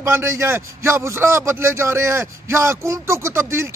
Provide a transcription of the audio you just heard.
बन रही हैं या वुज़रा बदले जा रहे हैं या हुकूमतों को तब्दील।